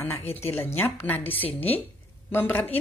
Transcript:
Anak inti lenyap. Nah, di sini membran